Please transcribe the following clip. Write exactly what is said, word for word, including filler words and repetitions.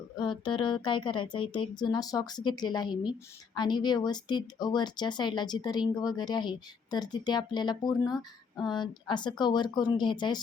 तर काय करायचं, इथे एक जुना सॉक्स घेतलेला आहे मी आणि व्यवस्थित वरच्या साईडला जिथं रिंग वगैरे आहे तर तिथे आपल्याला पूर्ण असं कवर करून घ्यायचं आहे.